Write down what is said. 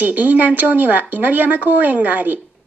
市飯南町には稲荷山公園があり。